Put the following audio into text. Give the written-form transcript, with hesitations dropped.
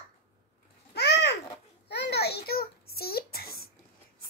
Mom, itu seeds.